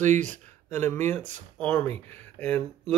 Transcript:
Sees an immense army. And